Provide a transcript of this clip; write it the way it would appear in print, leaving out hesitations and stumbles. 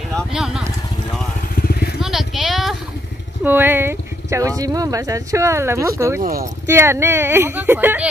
Nó được cái Mua cháu chỉ mua mà sao chua là mua củ tiền nè.